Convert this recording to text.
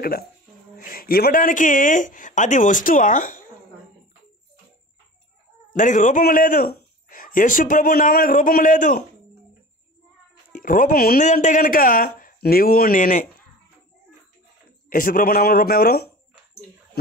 ఇక్కడ ఇవ్వడానికి అది వస్తువా? దానికి రూపం లేదు. యేసు ప్రభు నామానికి రూపం లేదు. రూపం ఉన్నదంటే కనుక నీవు నేనే. యేసు ప్రభు నామం రూపం ఎవరు?